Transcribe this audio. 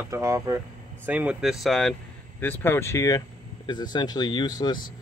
To offer. Same with this side. This pouch here is essentially useless.